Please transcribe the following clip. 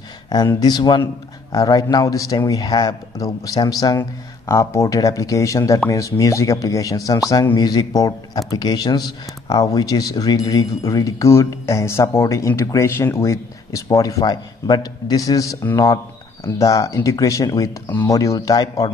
And this one right now, this time we have the Samsung ported application, that means music application, Samsung Musicport applications, which is really, really, really good and supporting integration with Spotify. But this is not the integration with module type or